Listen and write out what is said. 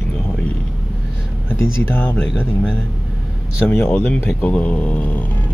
應該可以係電視塔嚟㗎定咩呢？上面有 Olympic 嗰個。